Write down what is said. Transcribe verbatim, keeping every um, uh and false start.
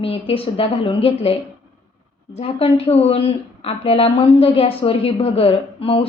मी ते सुद्धा घालून घेतलं आहे. झाकण ठेवून आपल्याला मंद गॅसवर ही भगर मऊ.